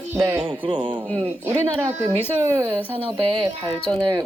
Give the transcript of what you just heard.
네. 그럼. 우리나라 그 미술 산업의 발전을.